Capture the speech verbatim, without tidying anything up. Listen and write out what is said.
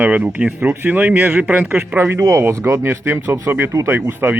Według instrukcji, no i mierzy prędkość prawidłowo, zgodnie z tym, co sobie tutaj ustawiliśmy.